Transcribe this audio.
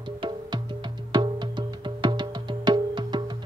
(no speech)